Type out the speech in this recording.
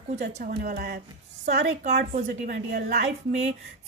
कुछ अच्छा होने वाला है। सारे कार्ड पॉजिटिव हैं डियर, लाइफ में।